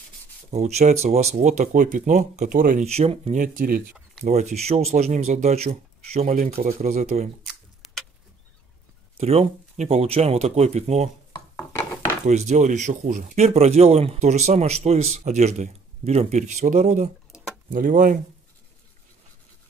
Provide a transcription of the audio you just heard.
Получается у вас вот такое пятно, которое ничем не оттереть. Давайте еще усложним задачу. Еще маленько вот так разэтываем. Трем и получаем вот такое пятно. То есть сделали еще хуже. Теперь проделаем то же самое, что и с одеждой. Берем перекись водорода, наливаем.